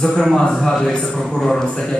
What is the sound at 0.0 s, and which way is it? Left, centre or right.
A man's voice, centre.